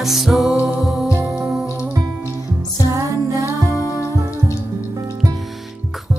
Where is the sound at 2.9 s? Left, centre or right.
Right.